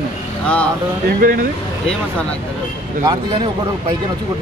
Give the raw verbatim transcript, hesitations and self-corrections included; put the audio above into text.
ఆ. ఏం పేరు? ఏమో సార్, నాకు తెలియదు. కార్తీక్ అని ఒకడు పైకి వచ్చి.